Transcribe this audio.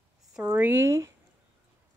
3.